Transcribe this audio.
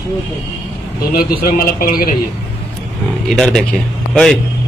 दोनों एक दूसरे माला पकड़ के रहिए। हाँ, इधर देखिए। ओए।